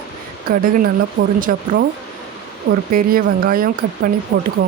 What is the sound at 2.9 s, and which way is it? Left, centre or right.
Speech, right.